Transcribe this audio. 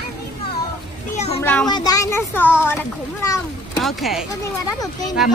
Bây giờ Khủng long. Đi qua dinosaur là khủng long. Ok. Con đi qua đó đầu tiên. Và.